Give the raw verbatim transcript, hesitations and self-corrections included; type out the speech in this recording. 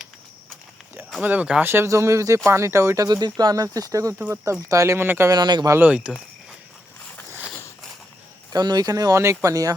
আমাদের ঘাসের জমির যে পানিটা, ওইটা যদি একটু আনার চেষ্টা করতে পারতাম, তাহলে মনে করেন অনেক ভালো হইতো, কারণ ওইখানে অনেক পানি।